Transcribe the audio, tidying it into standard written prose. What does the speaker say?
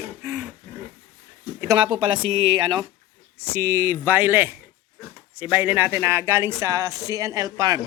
Ito nga po pala si ano, si Vaile. Si Vaile natin na galing sa CNL Farm.